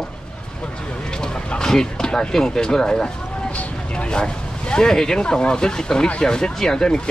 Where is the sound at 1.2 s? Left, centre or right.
Centre.